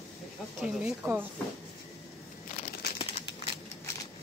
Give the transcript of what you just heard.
Тийм эко.